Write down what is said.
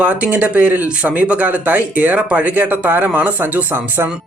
ബാറ്റിംഗിന്റെ പേരിൽ സമീപകാലത്തായി ഏറെ പഴികേട്ട താരമാണ് സഞ്ജു സാംസൺ.